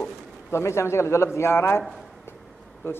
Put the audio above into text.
तो हमेशा हमेशा जो लफ्ज़ यहाँ आ रहा है तो।